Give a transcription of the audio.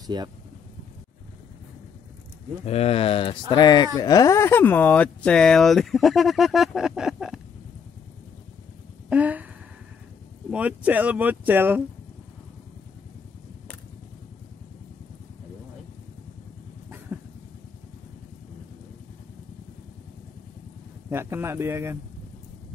Siap. Strike. Mocel. Mocel, mocel. Nggak kena dia kan.